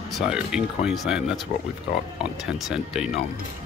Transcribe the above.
So in Queensland, that's what we've got on 10 cent denom.